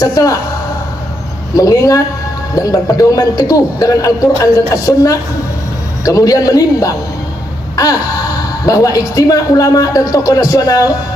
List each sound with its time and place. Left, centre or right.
0.0 s a woman's voice: left
1.5 s a woman's voice: left